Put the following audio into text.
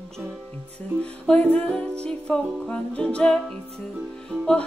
这一次，为自己疯狂，就这一次。我。